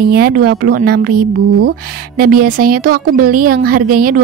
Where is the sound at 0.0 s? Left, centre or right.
Right.